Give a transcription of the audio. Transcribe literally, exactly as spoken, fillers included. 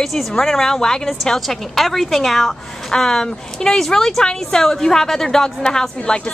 He's running around, wagging his tail, checking everything out. Um, you know, he's really tiny, so if you have other dogs in the house, we'd like to